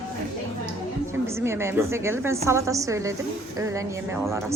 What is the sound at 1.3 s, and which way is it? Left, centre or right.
A woman's voice, centre.